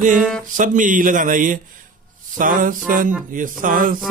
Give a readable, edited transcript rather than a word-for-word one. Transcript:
रे, सब में यही लगाना है। ये सा सन, ये सा।